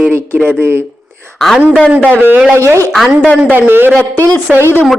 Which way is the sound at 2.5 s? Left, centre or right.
Right.